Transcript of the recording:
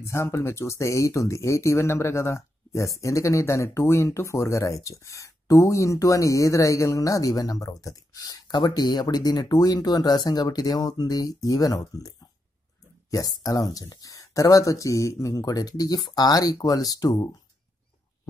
Example మీరు చూస్తే 8 ఉంది, 8 ఈవెన్ నెంబరే కదా. ఎస్, ఎందుకని దాన్ని 2 ఇంటూ 4గా రాయొచ్చు. 2 ఇంటూ అని ఏది రాయగలిగినా అది ఈవెన్ నెంబర్ అవుతుంది. కాబట్టి అప్పుడు దీన్ని 2 ఇంటూ అని రాసాం కాబట్టి ఇది ఏమవుతుంది, ఈవెన్ అవుతుంది. ఎస్, అలా ఉంచండి. తర్వాత వచ్చి మీకు ఇంకోటి ఏంటంటే if are equals to